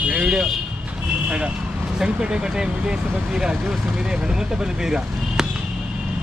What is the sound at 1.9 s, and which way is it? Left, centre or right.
Speech, centre.